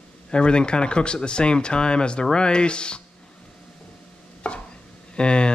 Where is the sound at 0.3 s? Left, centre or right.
Left.